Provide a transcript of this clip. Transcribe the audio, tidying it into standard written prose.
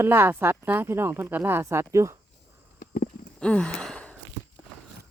ล่าสัตว์นะพี่น้องเพิ่นก็ล่าสัตว์อยู่